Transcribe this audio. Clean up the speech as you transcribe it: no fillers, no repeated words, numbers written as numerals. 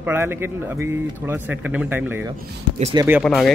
पड़ा है, लेकिन अभी थोड़ा सेट करने में टाइम लगेगा, इसलिए अभी अपन आ गए।